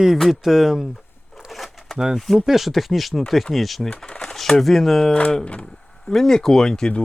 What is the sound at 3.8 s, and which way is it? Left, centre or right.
Speech, left.